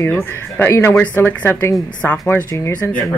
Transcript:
But you know, we're still accepting sophomores, juniors, and seniors.